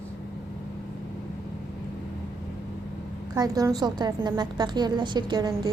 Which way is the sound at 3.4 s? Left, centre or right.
Centre.